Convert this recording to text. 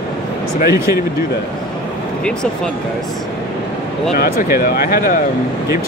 So now you can't even do that. The game's so fun, guys. I love it. No, it's okay though. I had game